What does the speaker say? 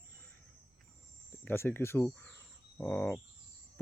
গাছের কিছু।